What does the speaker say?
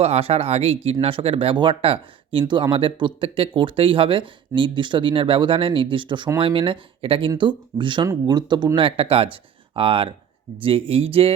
আসার আগেই কীটনাশকের ব্যবহারটা কিন্তু আমাদের প্রত্যেককে করতেই হবে, নির্দিষ্ট দিনের ব্যবধানে, নির্দিষ্ট সময় মেনে। এটা কিন্তু ভীষণ গুরুত্বপূর্ণ একটা কাজ। আর যে এই যে।